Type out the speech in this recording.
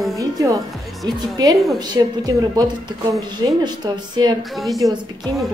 Видео. И теперь вообще будем работать в таком режиме, что все видео с бикини.